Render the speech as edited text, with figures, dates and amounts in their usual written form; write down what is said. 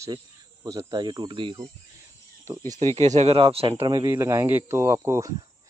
से हो सकता है ये टूट गई हो। तो इस तरीके से अगर आप सेंटर में भी लगाएंगे, एक तो आपको।